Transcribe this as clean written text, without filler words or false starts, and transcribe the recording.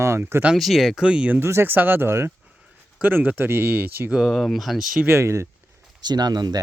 그 당시에 거의 연두색 사과들 그런 것들이 지금 한 10여일 지났는데.